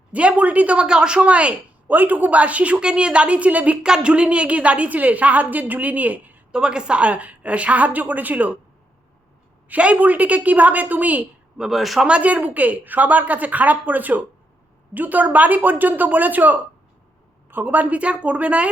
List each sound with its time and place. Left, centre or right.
0.1 s a woman's voice: centre
6.5 s a woman's voice: centre
9.6 s speech: centre
11.6 s speech: centre
12.0 s a woman's voice: centre